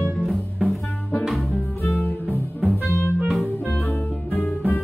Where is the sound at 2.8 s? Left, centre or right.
Left.